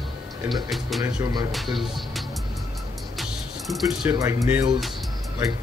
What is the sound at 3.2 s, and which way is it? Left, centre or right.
Speech, centre.